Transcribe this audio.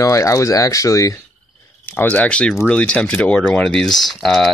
I was actually really tempted to order one of these.